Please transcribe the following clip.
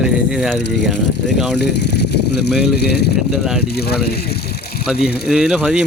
இதை அடிச்சிருக்காங்க. இதுக்கு அவண்டு இந்த மேலுக்கு ரெண்டெல்லாம் அடித்து பாருங்கள். பதியம் இதில் பதியம்.